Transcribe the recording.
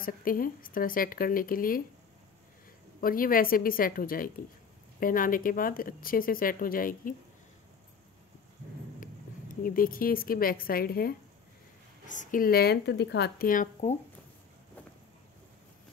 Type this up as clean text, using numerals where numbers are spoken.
सकते हैं इस तरह सेट करने के लिए, और ये वैसे भी सेट हो जाएगी, पहनाने के बाद अच्छे से सेट हो जाएगी। ये देखिए इसकी बैक साइड है, इसकी लेंथ दिखाती हैं आपको।